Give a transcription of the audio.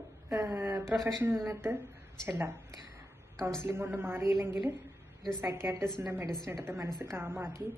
പ്രൊഫഷണലിനകത്ത് ചെല്ലാം. കൗൺസിലിംഗ് കൊണ്ട് മാറിയില്ലെങ്കിൽ ഒരു സൈക്കാട്രിസ്റ്റിൻ്റെ മെഡിസിൻ എടുത്ത് മനസ്സ് കാമാക്കി.